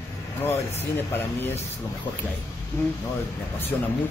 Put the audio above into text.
No, el cine para mí es lo mejor que hay, ¿no? Me apasiona mucho.